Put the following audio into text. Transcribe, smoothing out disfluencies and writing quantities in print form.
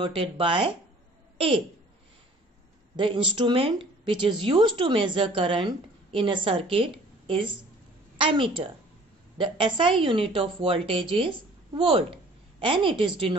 Denoted by A. The instrument which is used to measure current in a circuit is ammeter. The SI unit of voltage is volt and it is denoted.